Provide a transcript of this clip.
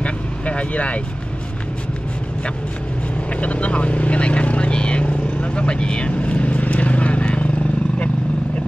Cắt cái ở dưới đây, cắt cái đít nó thôi, cái này cắt nó nhẹ, nó rất là nhẹ chứ không phải là nặng.